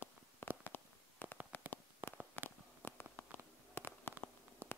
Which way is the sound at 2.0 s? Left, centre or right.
Right.